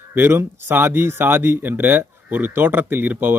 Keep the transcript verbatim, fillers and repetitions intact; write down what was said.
வெறும் சாதி சாதி என்ற ஒரு தோற்றத்தில் இருப்பவர்.